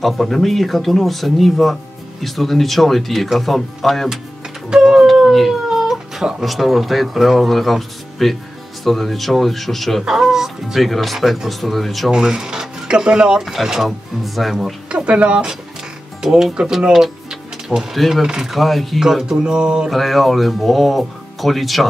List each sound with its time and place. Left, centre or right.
0.0 s speech: centre
4.6 s a sound: centre
5.3 s speech: centre
10.0 s speech: centre
12.1 s speech: centre
14.9 s speech: centre
16.2 s speech: centre
16.9 s mechanisms: centre
17.9 s speech: centre
19.9 s speech: centre